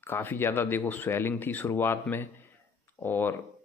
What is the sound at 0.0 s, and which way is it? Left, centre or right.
Speech, left.